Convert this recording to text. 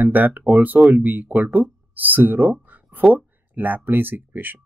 And that also will be equal to 0 for Laplace equation.